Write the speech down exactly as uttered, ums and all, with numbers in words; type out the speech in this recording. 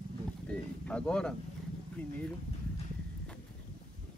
Botei. Agora, primeiro.